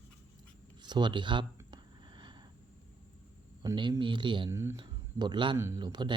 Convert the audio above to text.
สวัสดีครับ วันนี้มีเหรียญบทลั่นหลวงพ่อแด